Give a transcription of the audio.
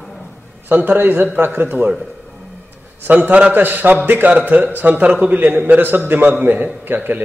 Santhara is a Prakrit word. Santhara का शाब्दिक अर्थ, संथारा को भी लेने मेरे सब दिमाग में है क्या क्या।